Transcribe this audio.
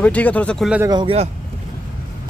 अभी ठीक है, थोड़ा सा खुला जगह हो गया।